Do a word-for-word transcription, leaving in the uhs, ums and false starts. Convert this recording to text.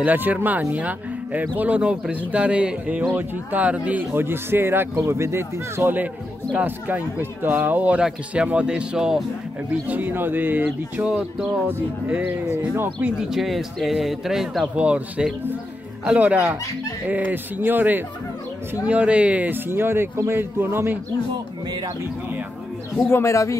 La Germania eh, vogliono presentare eh, oggi tardi, oggi sera, come vedete il sole casca in questa ora che siamo adesso eh, vicino dei diciotto, di, eh, no, quindici e trenta forse. Allora, eh, signore, signore, signore, com'è il tuo nome? Ugo Meraviglia. Ugo Meraviglia.